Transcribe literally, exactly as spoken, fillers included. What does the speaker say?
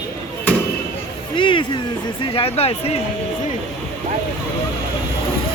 C C C C Shahed ভাই, C C C.